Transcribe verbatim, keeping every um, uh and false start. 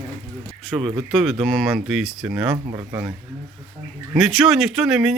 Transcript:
Що ви, готові до моменту істини, а, братани? Нічого ніхто не міняє.